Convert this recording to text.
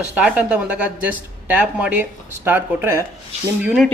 Start ಅಂತ ಬಂದಾಗ just tap ಮಾಡಿ ಸ್ಟಾರ್ಟ್ ಕೊಟ್ಟರೆ ನಿಮ್ಮ ಯೂನಿಟ್.